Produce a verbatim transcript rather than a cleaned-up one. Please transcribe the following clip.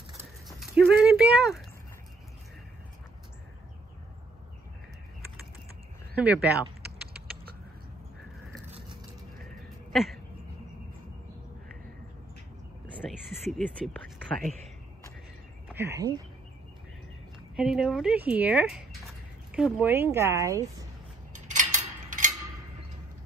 You running, Belle? Come here, Belle. It's nice to see these two pugs play. All right. Heading over to here. Good morning, guys.